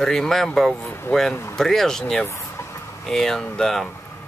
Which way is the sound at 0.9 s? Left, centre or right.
Left.